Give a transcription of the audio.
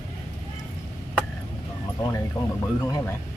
Mà con này con bự bự không hả bạn?